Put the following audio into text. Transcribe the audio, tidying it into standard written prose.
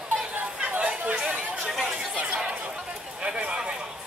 我觉得你前面已经转还可以吗？可以吗？